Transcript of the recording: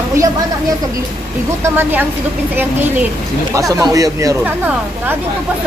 Ang uyab anak niya, so higot naman niya ang silupin sa iyang kilid. Asa mang uyab niya ron? Na, naa dito pa.